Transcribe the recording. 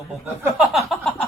Bogor.